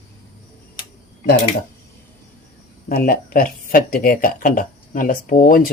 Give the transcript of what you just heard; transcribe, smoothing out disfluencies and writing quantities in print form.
ഇതാ കണ്ടോ, നല്ല പെർഫെക്റ്റ് കേക്കാ കണ്ടോ, നല്ല സ്പോഞ്ച്.